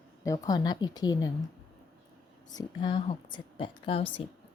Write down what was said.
เดี๋ยวขอนับอีกทีหนึ่ง 4 5 6 7 8 9 10